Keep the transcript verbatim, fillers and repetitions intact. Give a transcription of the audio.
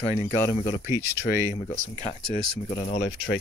Mediterranean garden. We've got a peach tree and we've got some cactus and we've got an olive tree.